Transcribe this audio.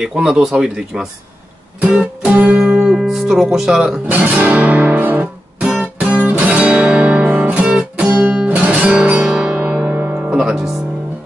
こんな動作を入れていきます。ストロークをしたら、こんな感じです。